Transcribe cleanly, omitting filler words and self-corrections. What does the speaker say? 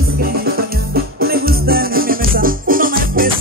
Me gusta en mi mesa, no me.